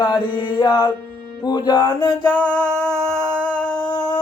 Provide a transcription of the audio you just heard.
গাড়িয়াল উজান।